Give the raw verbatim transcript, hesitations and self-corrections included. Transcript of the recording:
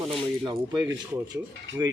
మనం ఇలా ఉపయోగించుకోవచ్చు. ఇంకా.